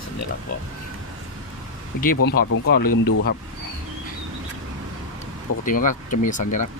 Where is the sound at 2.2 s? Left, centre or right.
Left.